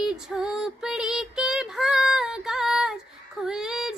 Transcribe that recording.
झोपड़ी के भाग आज खुल।